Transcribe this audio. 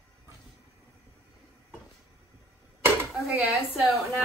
Okay guys, so now